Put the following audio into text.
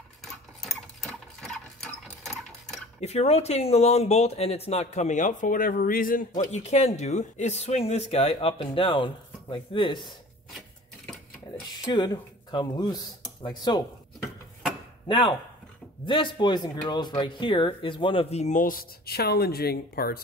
If you're rotating the long bolt and it's not coming out for whatever reason, what you can do is swing this guy up and down like this, and it should come loose like so. Now, this, boys and girls, right here is one of the most challenging parts.